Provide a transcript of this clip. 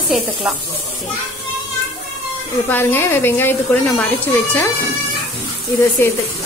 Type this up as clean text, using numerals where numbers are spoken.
சேர்த்துக்கலாம். இது பாருங்க, வெங்காயத்து கூட நம்ம அரைச்சி வச்ச இதை சேர்த்து.